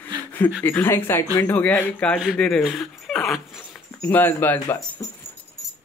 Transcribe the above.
इतना एक्साइटमेंट हो गया कि काट भी दे रहे हो। बस बस बस।